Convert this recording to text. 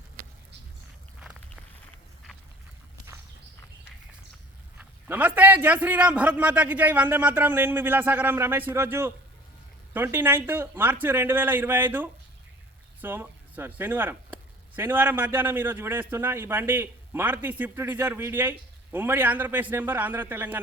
నమస్తే, జై శ్రీరామ్, భరత్ మాతాకి జై, వందే మాతరం. నేను మీ విలాసాగరం రమేష్. ఈరోజు 29th మార్చి 2025 శనివారం మధ్యాహ్నం ఈరోజు విడేస్తున్నా. ఈ బండి మారుతి స్విఫ్ట్ డిజైర్ VDI, ఉమ్మడి ఆంధ్రప్రదేశ్ నెంబర్, ఆంధ్ర తెలంగాణ.